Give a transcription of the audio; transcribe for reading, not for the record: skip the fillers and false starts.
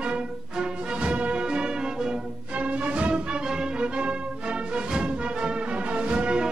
(no speech)